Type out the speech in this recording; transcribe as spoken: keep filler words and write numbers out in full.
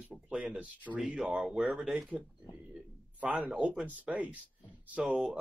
Would play in the street or wherever they could find an open space. So.